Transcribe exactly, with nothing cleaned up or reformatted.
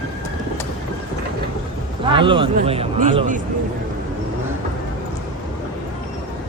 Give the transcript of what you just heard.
હાલવાનું ભાઈ, આમાં હાલવાનું.